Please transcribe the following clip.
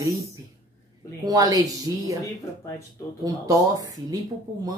Gripe, com alergia, Livra, Pai, de todo com mal. Tosse, limpa o pulmão.